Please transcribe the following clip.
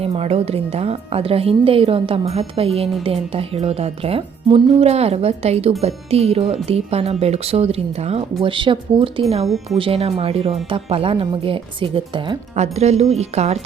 ಮಾಡೋದ್ರಿಂದ ಅದರ ಹಿಂದೆ ಇರುವಂಥ ಮಹತ್ವ ಏನಿದೆ ಅಂತ ಹೇಳೋದಾದರೆ, 365 ಬತ್ತಿ ಇರೋ ದೀಪನ ಬೆಳಗಿಸೋದ್ರಿಂದ ವರ್ಷ ಪೂರ್ತಿ ನಾವು ಪೂಜೆನ ಮಾಡಿರೋವಂಥ ಫಲ ನಮಗೆ ಸಿಗುತ್ತೆ. ಅದರಲ್ಲೂ ಈ ಕಾರ್ತಿಕ.